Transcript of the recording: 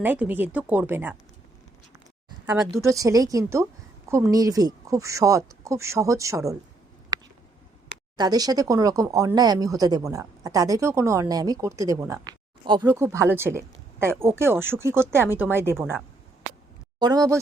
অন্যায় তুমি কিন্তু করবে না। আমার দুটো ছেলেই কিন্তু খুব নির্ভীক, খুব সৎ, খুব সহজ সরল। তাদের সাথে কোনো রকম অন্যায় আমি হতে দেব না, আর তাদেরকেও কোনো অন্যায় আমি করতে দেব না। অভ্র খুব ভালো ছেলে, তাই ওকে অসুখী করতে আমি তোমায় দেব না। পরমা।